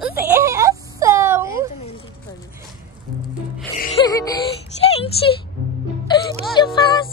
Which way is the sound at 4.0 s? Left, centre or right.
Centre.